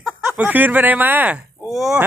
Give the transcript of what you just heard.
เมื่อคืนไปไหนมา โอ้